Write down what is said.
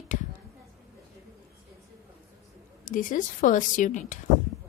This is first unit.